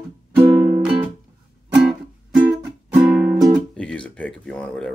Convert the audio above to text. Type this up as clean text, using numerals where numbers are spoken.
You can use a pick if you want or whatever.